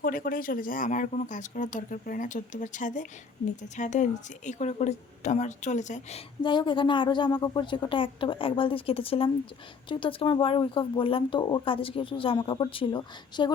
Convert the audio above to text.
করে করেই চলে যায়। আমার আর কোনো কাজ করার দরকার পড়ে না। 14 বার ছাদে নিচে, ছাদে নিচে, এই করে করে আমার চলে যায়। যাই হোক, এখানে আরও জামা কাপড় যে কটা এক বালতি কেচেছিলাম, যেহেতু আজকে আমার বরের উইক অফ বললাম, তো ওর কাজের কিছু জামা কাপড় ছিল সেগুলো।